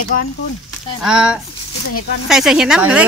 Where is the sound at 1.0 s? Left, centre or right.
Centre.